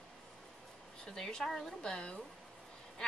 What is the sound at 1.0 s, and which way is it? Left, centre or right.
Speech, centre.